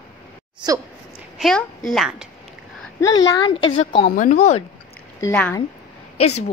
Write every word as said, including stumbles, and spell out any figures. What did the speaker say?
So here land. Now land is a common word. Land is